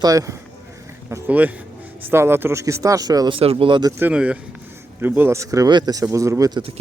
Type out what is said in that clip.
А коли стала трошки старшою, але все ж була дитиною, любила скривитися або зробити такі.